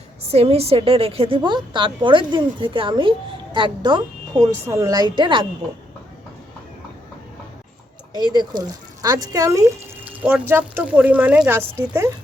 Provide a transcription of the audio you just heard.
Semi শেডে রেখে দিব। তারপরের দিন থেকে আমি একদম ফুল সানলাইটে রাখবো। এই দেখুন, আজকে আমি পর্যাপ্ত পরিমাণে গাছটিতে